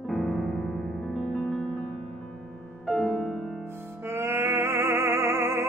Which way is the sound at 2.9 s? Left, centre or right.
Centre.